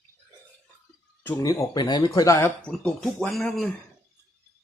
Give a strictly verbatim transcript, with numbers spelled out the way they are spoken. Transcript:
ช่วงนี้ออกไปไหนไม่ค่อยได้ครับฝนตกทุกวันนะครับเนี่ย